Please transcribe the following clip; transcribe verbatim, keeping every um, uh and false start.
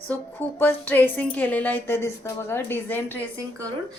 So खूपच tracing केलेलं इथं दिसतं बघा, डिझाईन ट्रेसिंग करून.